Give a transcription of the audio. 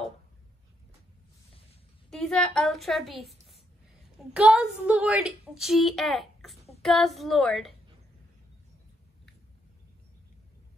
These are Ultra Beasts. Guzzlord GX. Guzzlord.